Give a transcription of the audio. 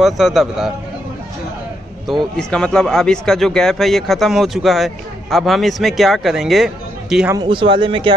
सा दब रहा है। तो इसका मतलब अब इसका जो गैप है ये ख़त्म हो चुका है। अब हम इसमें क्या करेंगे कि हम उस वाले में क्या